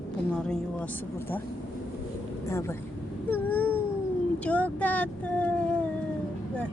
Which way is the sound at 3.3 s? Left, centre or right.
Centre.